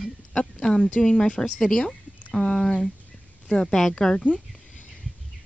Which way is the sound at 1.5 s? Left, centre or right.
Centre.